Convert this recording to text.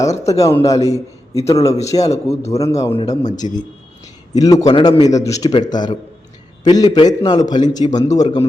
జాగ్రత్తగా ఉండాలి. ఇతరుల విషయాలకు దూరంగా ఉండడం మంచిది. ఇల్లు కొనడం మీద దృష్టి పెడతారు. పెళ్లి ప్రయత్నాలు ఫలించి బంధువర్గంలో.